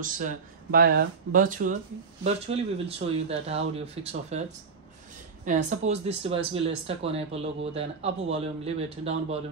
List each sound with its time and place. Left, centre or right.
0.0 s speech: right
5.4 s speech: right